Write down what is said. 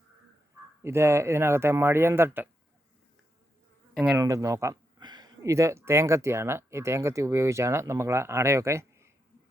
ഇതിനകത്തെ മടിയന്തട്ട് എങ്ങനെയുണ്ടെന്ന് നോക്കാം. ഇത് തേങ്കത്തിയാണ്. ഈ തേങ്കത്തി ഉപയോഗിച്ചാണ് നമ്മൾ അടയൊക്കെ.